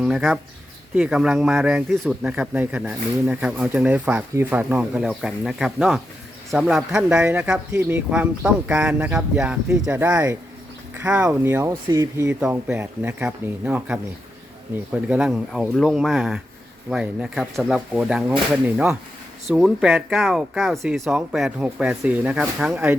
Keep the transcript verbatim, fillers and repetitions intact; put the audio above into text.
นะครับ ที่กำลังมาแรงที่สุดนะครับในขณะนี้นะครับ เอาจังไดฝากพี่ฝากน้องกันแล้วกันนะครับเนาะสำหรับท่านใดนะครับที่มีความต้องการนะครับ อยากที่จะได้ ข้าวเหนียว ซี พี ตองแปดนะครับนี่เนาะครับนี่ นี่เพิ่นกำลังเอาลงมาไว้นะครับสำหรับโกดังของเพิ่นนี่เนาะศูนย์ แปด เก้า เก้า สี่ สอง แปด หก แปด สี่ นะครับทั้ง ไอ